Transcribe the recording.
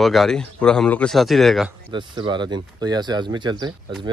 और गाड़ी पूरा हम लोग के साथ ही रहेगा 10 से 12 दिन। तो यहाँ से अजमेर चलते हैं, अजमेर।